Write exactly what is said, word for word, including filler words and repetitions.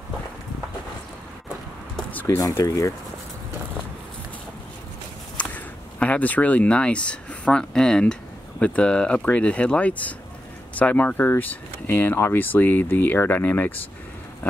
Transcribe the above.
Squeeze on through here. I have this really nice front end with the upgraded headlights, side markers, and obviously the aerodynamics.